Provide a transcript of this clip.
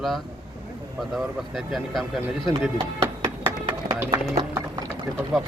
पदावर बसण्याची आणि काम करण्याची संधी दिली आणि दीपक बापू.